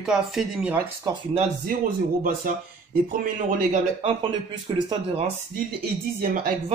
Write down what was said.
Fait des miracles, score final 0-0. Bastia est premier non relégable avec un point de plus que le Stade de Reims. Lille est 10e avec